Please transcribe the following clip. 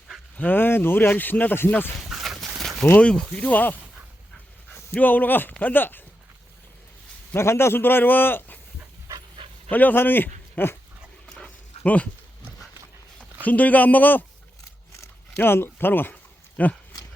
에이, 노래 아주 신나다, 신났어. 어이구, 이리 와. 이리 와, 올라가. 간다. 나 간다, 순돌아, 이리 와. 빨리 와, 산웅이. 어. 순돌이가 안 먹어? 야, 단웅아. 야.